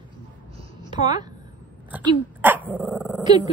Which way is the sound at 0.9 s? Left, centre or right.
Centre.